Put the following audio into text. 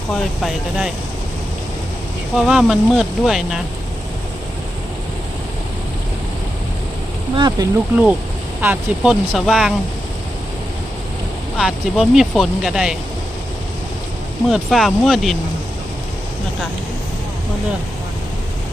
ค่อยไปก็ได้ เพราะว่ามันมืดด้วยนะ มาเป็นลูกๆ อาจสิพ้นสว่าง อาจสิบ่มีฝนก็ได้ มืดฟ้ามัวดินนะคะมาเด้อ